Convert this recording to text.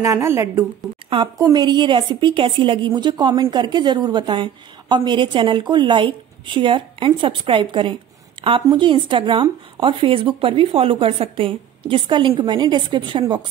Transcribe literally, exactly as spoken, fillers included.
बनाना लड्डू। आपको मेरी ये रेसिपी कैसी लगी मुझे कमेंट करके ज़रूर बताएं और मेरे चैनल को like, share and subscribe करें। आप मुझे इंस्टाग्राम और फेसबुक पर भी फॉलो कर सकते हैं, जिसका लिंक मैंने डिस्क्रिप्शन बॉक्स।